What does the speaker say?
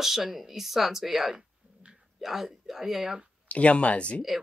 Lotion isanzwe ya ariya ya Y'amazi.